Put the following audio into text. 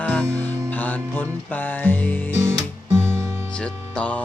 ผ่านพ้นไป จะต่อ